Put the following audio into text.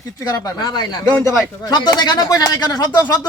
কিচ্ছু খারাপ না। না ভাই, না। দেখুন যে ভাই, শব্দ এখানে পয়সা এখানে শব্দ শব্দ।